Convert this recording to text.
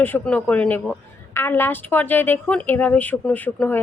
শুকনো করে নেব। আর লাস্ট পর্যায়ে দেখুন এভাবে শুকনো শুকনো হয়ে।